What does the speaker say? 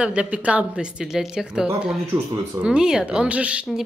Для пикантности, для тех, кто... Ну так он не чувствуется. Нет, он же ж не